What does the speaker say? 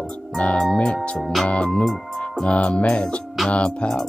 Nine mental, nine new, nine magic, nine power.